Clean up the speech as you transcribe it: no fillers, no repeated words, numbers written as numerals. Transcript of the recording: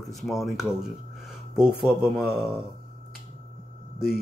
In small enclosures. Both of them, the